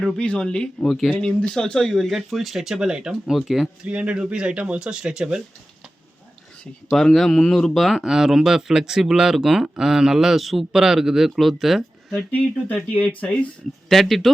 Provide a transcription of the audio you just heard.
Rupees only. And in this also you will get full stretchable item. 300 rupees item also stretchable. See. பாருங்கள், 300 ரூபா. ரொம்ப ஃப்ளெக்சிபிளாக இருக்கும். நல்லா சூப்பராக இருக்குது cloth. 30 to 38 size. 30 to